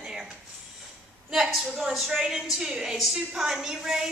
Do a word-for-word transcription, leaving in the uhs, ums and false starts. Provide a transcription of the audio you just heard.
There. Next, we're going straight into a supine knee raise.